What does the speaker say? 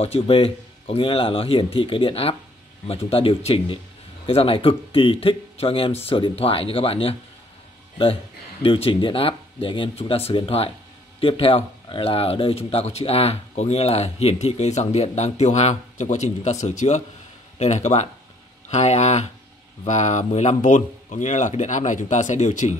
Có chữ V, có nghĩa là nó hiển thị cái điện áp mà chúng ta điều chỉnh ấy. Cái dòng này cực kỳ thích cho anh em sửa điện thoại nha các bạn nhé. Đây, điều chỉnh điện áp để anh em chúng ta sửa điện thoại. Tiếp theo là ở đây chúng ta có chữ A, có nghĩa là hiển thị cái dòng điện đang tiêu hao trong quá trình chúng ta sửa chữa. Đây này các bạn, 2A và 15V, có nghĩa là cái điện áp này chúng ta sẽ điều chỉnh.